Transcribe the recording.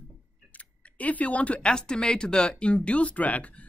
If you want to estimate the induced drag,